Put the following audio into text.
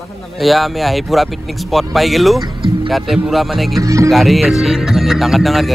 এয়া আমি আহি পুৰা পিকনিক স্পট পাই গ'লো। ইয়াতে পুৰা মানে কি গাড়ী আছে, মানে ডাঙৰ ডাঙৰ।